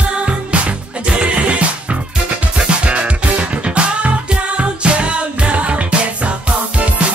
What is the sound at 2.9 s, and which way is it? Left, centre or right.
Music, right.